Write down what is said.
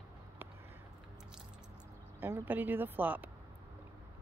Everybody do the flop.